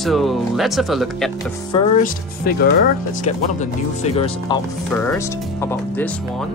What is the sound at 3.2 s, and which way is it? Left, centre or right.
Speech, left.